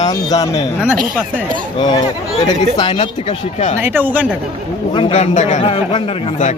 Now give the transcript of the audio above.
গান জানে। না না, হুপ আছে। ও, এটা কি চায়নার থেকে শিখা? না, এটা উগান্ডা গান। উগান্ডা গান। উগান্ডার গান। যাক।